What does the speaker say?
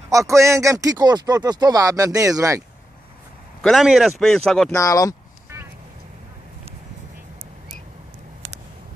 Akkor engem kikóstolt, az tovább ment, nézd meg. Akkor nem érez pénzszagot nálam.